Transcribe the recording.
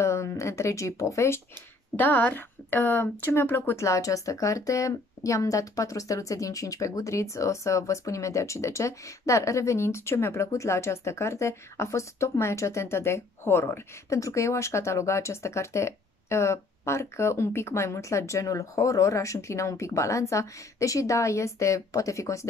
Întregii povești. Dar ce mi-a plăcut la această carte, i-am dat 4 steluțe din 5 pe Goodreads, o să vă spun imediat și de ce, dar revenind, ce mi-a plăcut la această carte a fost tocmai acea tentă de horror, pentru că eu aș cataloga această carte parcă un pic mai mult la genul horror, aș înclina un pic balanța, deși da, poate fi considerată.